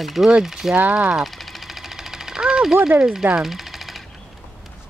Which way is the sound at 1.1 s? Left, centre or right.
Centre.